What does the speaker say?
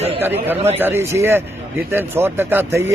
સરકારી કર્મચારી છીએ, રિટર્ન 100% થઈએ.